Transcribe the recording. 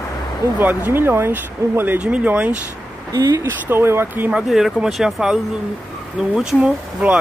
Um vlog de milhões, um rolê de milhões. E estou eu aqui em Madureira, como eu tinha falado no último vlog.